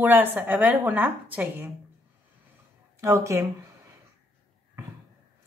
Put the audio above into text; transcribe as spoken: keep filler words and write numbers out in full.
थोड़ा सा अवेयर होना चाहिए। ओके।